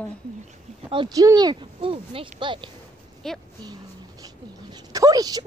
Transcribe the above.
Oh, Junior. Ooh, nice butt. Yep. Cody.